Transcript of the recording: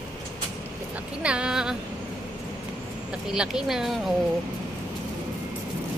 Laki na. Laki-laki na. Oh.